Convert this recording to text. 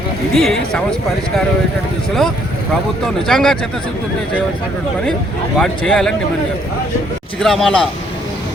ఇది సమస్య పరిష్కారం అయ్యేటువంటి దిశలో ప్రభుత్వం నిజంగా చిత్తశుద్ధి ఉంటే చేయవలసినటువంటి పని వాడు చేయాలని డిమాండ్ చేస్తున్నారు. గ్రామాల.